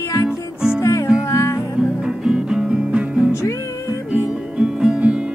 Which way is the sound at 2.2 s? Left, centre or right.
Centre.